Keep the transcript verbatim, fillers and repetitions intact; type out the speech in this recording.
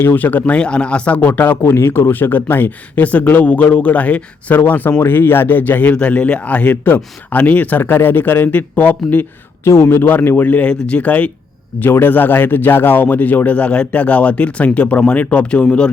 घेऊ शकत नाही आणि असा घोटाळा कोणीही करू शकत नाही. हे सगळं उघड उघड आहे. सर्वांसमोर ही याद्या जाहीर झालेल्या आहेत आणि सरकारी अधिकाऱ्यांनी ते टॉप नि चे उमेदवार निवडलेले आहेत. जे काही जेवढ्या जागा आहेत, ज्या गावामध्ये जेवढ्या जागा आहेत, त्या गावातील संख्येप्रमाणे टॉपचे उमेदवार.